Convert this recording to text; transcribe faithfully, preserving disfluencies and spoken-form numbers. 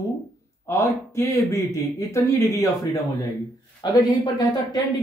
और के B T, इतनी degree of freedom हो जाएगी। अगर यहीं पर कहता टेन।